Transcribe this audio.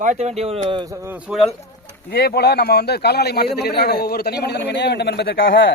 வாழ்த்த வேண்டிய ஒரு சூழல். இதே போல நம்ம வந்து காலநிலை மாற்றத்துக்கு எதிராக ஒவ்வொரு தனி மனிதனும் இணைய வேண்டும் என்பதற்காக.